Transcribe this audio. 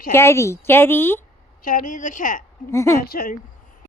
Kitty, kitty. Kitty the cat. That's her.